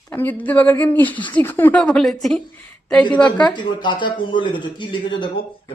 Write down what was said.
আমি যদি দিবাকরকে মিষ্টি কুমড়ো বলেছি, তাই দিবাকর কাঁচা কুমড়ো লিখেছো, কি লিখেছো দেখো।